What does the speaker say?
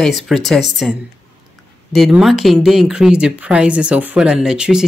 Is protesting. Did Makinde increase the prices of fuel and electricity?